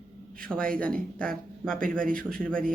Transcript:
সবাই জানে তার বাপের বাড়ি, শ্বশুর বাড়ি।